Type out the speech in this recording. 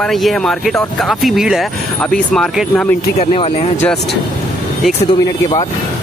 ये है मार्केट और काफ़ी भीड़ है। अभी इस मार्केट में हम एंट्री करने वाले हैं जस्ट 1 से 2 मिनट के बाद।